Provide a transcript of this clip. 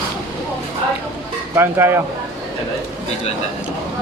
Kain kayo. Video.